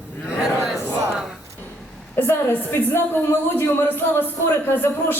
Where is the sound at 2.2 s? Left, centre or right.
Left.